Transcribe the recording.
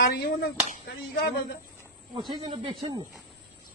ꯌꯦꯡꯉꯨ ꯅꯪ ꯀꯔꯤ ꯀꯥꯟꯅꯗ? ꯑꯣ, ꯁꯤꯁꯤꯅ ꯚꯦꯛꯁꯤꯟꯅꯤ꯫